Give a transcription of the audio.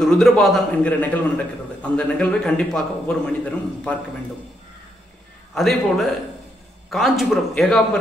ருத்ரபாதம் என்கிற நிகழ்வு நடக்கிறது. அந்த நிகழ்வை கண்டிப்பாக ஒவ்வொரு மனிதரும் பார்க்க வேண்டும். அதே போல காஞ்சிபுரம் ஏகாம்பர